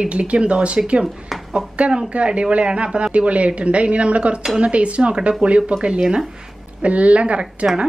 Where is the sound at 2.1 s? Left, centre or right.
Right.